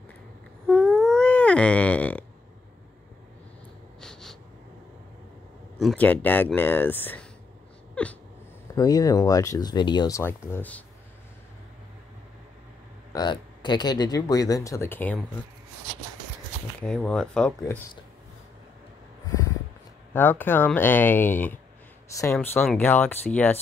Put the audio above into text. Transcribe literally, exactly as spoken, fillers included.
What? Get diagnosed. Who even watches videos like this? Uh, K K, did you breathe into the camera? Okay, well, it focused. How come a Samsung Galaxy S